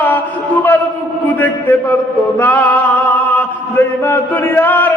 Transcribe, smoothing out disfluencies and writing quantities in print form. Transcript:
তোমার দুঃখ দেখতে পারতো না, যেই মা দুনিয়ার।